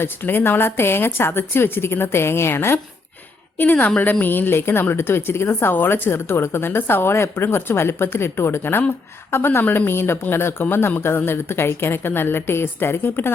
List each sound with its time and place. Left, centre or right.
0.0 s a woman's voice: left
3.6 s a woman's voice: left